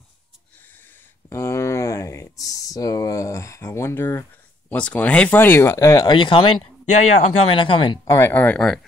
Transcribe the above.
Alright, so, I wonder what's going on. Hey, Freddy, are you coming? Yeah, I'm coming. Alright.